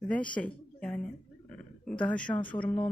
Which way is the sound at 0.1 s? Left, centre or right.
Centre.